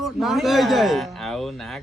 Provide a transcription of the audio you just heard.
ના થઈ જાય. આવું ના.